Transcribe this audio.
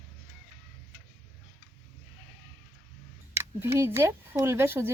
ভিজে ফুলবে সুজি।